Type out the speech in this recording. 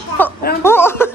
Oh.